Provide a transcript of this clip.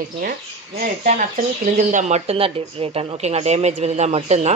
இருக்குங்க. ஏன்னா return option கிழிஞ்சிருந்தால் மட்டும்தான் ரிட்டர்ன், ஓகேங்களா? டேமேஜ் இருந்தால் மட்டும்தான்.